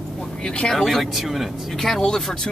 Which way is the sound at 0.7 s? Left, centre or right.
Centre.